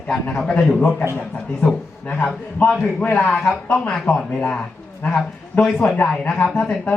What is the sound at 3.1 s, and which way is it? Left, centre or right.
Speech, left.